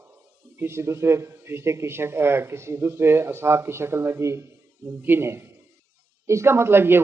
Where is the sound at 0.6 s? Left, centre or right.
Right.